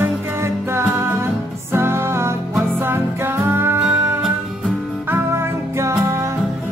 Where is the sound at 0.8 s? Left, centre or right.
Right.